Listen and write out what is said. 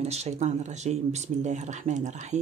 من الشيطان الرجيم. بسم الله الرحمن الرحيم.